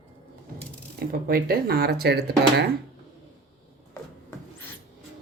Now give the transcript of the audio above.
இப்போ போயிட்டு நான் அரைச்சி எடுத்துகிட்டு வரேன்.